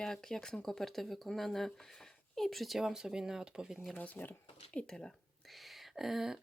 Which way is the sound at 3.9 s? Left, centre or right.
Left.